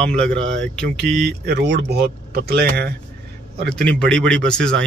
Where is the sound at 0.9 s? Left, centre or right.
Right.